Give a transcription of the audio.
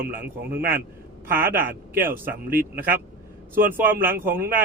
หลังของทางด้านผาด่านแก้วสำลิดนะครับ ส่วนฟอร์มหลังของทางด้าน